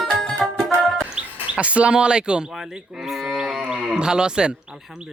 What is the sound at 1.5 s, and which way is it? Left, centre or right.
Speech, right.